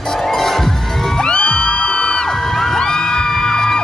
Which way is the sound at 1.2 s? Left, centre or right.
Left.